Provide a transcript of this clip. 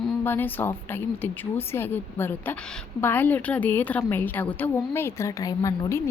ಸಾಫ್ಟಾಗಿ ಮತ್ತು ಜ್ಯೂಸಿಯಾಗಿ ಬರುತ್ತೆ. ಬಾಯಲ್ಲಿಟ್ಟರೆ ಅದೇ ಥರ ಮೆಲ್ಟ್ ಆಗುತ್ತೆ. ಒಮ್ಮೆ ಈ ಥರ ಟ್ರೈ ಮಾಡಿ ನೋಡಿ.